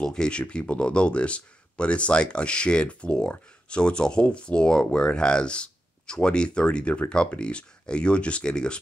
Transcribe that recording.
Location, people don't know this, but it's like a shared floor. So it's a whole floor where it has 20, 30 different companies, and you're just getting a